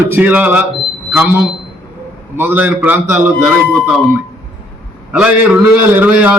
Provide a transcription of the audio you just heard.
చీరాల, ఖమ్మం మొదలైన ప్రాంతాల్లో జరగబోతా ఉన్నాయి. అలాగే 2026.